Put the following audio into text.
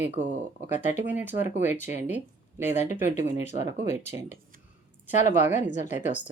మీకు ఒక 30 మినిట్స్ వరకు వెయిట్ చేయండి, లేదంటే 20 మినిట్స్ వరకు వెయిట్ చేయండి. చాలా బాగా రిజల్ట్ అయితే వస్తుంది.